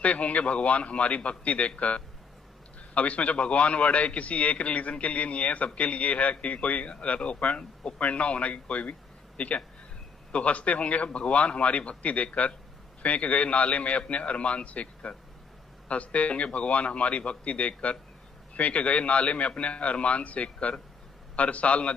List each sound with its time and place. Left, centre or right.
0.0 s a man's voice: left